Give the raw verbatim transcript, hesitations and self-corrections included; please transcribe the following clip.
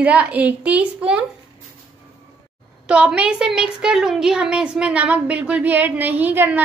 जीरा एक टीस्पून। तो अब मैं इसे मिक्स कर लूँगी। हमें इसमें नमक बिल्कुल भी ऐड नहीं करना।